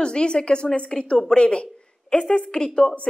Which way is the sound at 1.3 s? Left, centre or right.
Left.